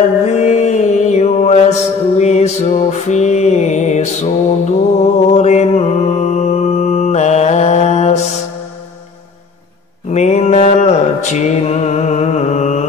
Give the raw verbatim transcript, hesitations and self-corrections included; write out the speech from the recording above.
الذي يوسوس في صدور الناس من الجنة.